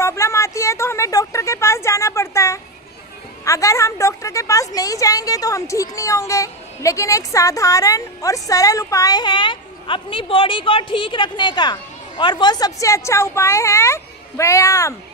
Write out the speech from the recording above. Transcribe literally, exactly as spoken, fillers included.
Problem आती है तो हमें डॉक्टर के पास जाना पड़ता है। अगर हम डॉक्टर के पास नहीं जाएंगे तो हम ठीक नहीं होंगे। लेकिन एक साधारण और सरल उपाय है अपनी बॉडी को ठीक रखने का, और वो सबसे अच्छा उपाय है व्यायाम।